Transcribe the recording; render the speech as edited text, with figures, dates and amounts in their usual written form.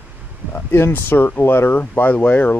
Insert letter, by the way, or